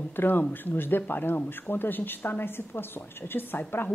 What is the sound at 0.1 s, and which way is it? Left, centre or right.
A woman's voice, left.